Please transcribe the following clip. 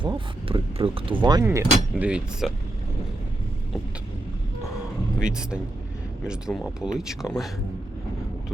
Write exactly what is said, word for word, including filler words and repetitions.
При проєктуванні, дивіться, от відстань між двома поличками.